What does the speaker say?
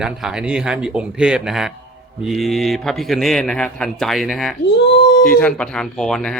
ด้านท้ายนี่ฮะมีองค์เทพนะฮะมีพระพิฆเนศนะฮะทันใจนะฮะ ที่ท่านประทานพรนะฮะ